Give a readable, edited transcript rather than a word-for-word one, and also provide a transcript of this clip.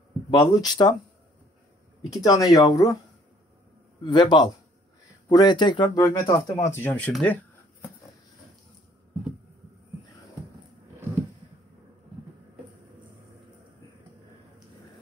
Ballı çıtam, 2 tane yavru ve bal. Buraya tekrar bölme tahtamı atacağım şimdi.